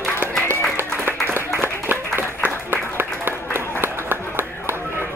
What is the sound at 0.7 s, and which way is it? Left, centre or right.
Applause, right.